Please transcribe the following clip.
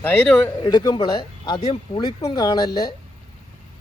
തൈര് എടുക്കുമ്പോൾ അധികം പുളിപ്പും കാണല്ലേ.